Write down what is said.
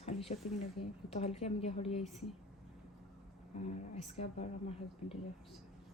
খালি শপিং লাগে। গতকালকে আমি গিয়ে হরিয়ে আইছি, আর আজকে আবার আমার হাজবেন্ডে গিয়ে করছে।